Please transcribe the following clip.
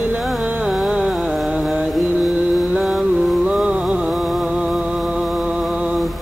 إله إلا الله.